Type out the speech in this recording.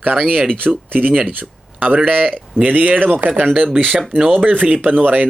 കറങ്ങിയടിച്ചു, തിരിഞ്ഞടിച്ചു. അവരുടെ ഗതികേടുമൊക്കെ കണ്ട് bishop Noble Philip എന്ന് പറയുന്ന